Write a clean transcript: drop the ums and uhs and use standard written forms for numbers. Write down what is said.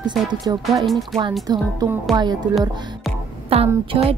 Bisa dicoba ini Kwandong Tungkwa ya dulur. Tamcoy.